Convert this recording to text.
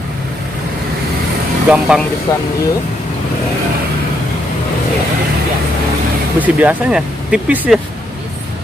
Gampang pisan ieu. Besi biasanya tipis ya.